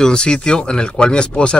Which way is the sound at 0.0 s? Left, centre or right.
Centre.